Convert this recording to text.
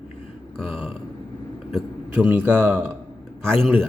ก็ ช่วงนี้ก็พระยังเหลือ